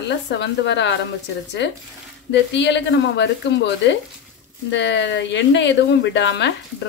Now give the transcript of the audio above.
நல்லா செவந்து வர ஆரம்பிச்சிருச்சு. இந்த தீயலுக்கு நம்ம வறுக்கும்போது இந்த எண்ணெய் எதுவும் விடாமல்